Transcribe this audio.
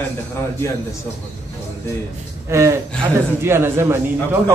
Hata sijui anasema nini. Toka.